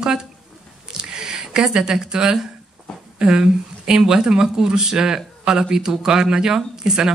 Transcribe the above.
Kezdetektől én voltam a kórus alapító karnagya, hiszen a